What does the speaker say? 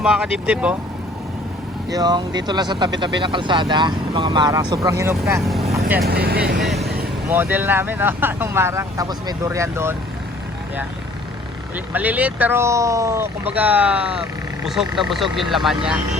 Mga kadibdib, oh. Yung dito lang sa tabi-tabi ng kalsada, yung mga marang, sobrang hinog na. Ayan. Model namin, oh, yung marang. Tapos may durian doon. Yeah. Maliliit pero kumbaga busog na busog yung laman niya.